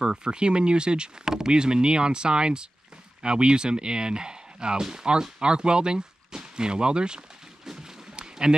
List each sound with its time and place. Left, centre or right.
0.0 s speech: right
1.2 s speech: centre
1.5 s speech: right
8.2 s a sound: right